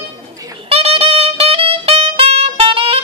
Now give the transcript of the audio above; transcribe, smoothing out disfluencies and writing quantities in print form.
(no speech)